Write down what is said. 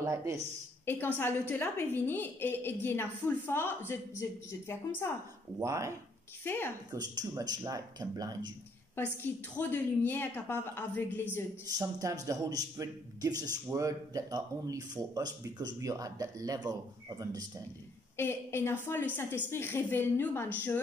Like this. E kan sa loto la pe vini, e li ena full far, zot fer koumsa. Why? Kifer? Because too much light can blind you. Parski tro de limier kapav avegle zot. Sometimes the Holy Spirit gives us words that are only for us because we are at that level of understanding. E ena fwa, le Saint-Esprit revel nou bann soz.